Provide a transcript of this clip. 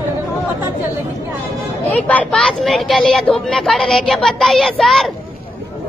एक बार 5 मिनट के लिए धूप में खड़े रह के बताइए सर।